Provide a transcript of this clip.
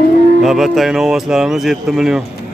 Navbatdagi novvoslarimiz 7 million.